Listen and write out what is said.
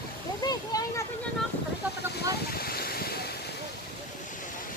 Bebe, gayahin natin yan, no? Taga taga buhay.